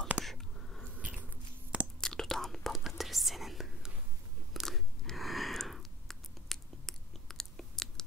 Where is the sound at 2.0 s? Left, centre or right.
Centre.